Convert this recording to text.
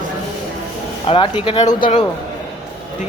అలా టికెట్ అడుగుతాడు.